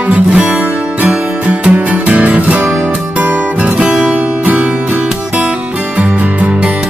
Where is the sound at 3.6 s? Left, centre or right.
Centre.